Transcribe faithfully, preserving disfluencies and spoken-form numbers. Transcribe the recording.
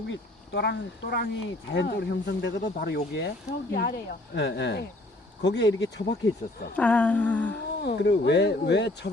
여기 또랑 또랑이 자연적으로 형성되거든, 바로 여기에. 저기 아래요. 예, 예. 네. 거기에 이렇게 처박혀 있었어. 아. 그리고 왜 왜 처.